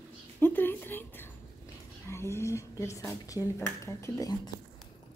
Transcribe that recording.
Entra, entra, entra. Aí, ele sabe que ele vai ficar aqui dentro.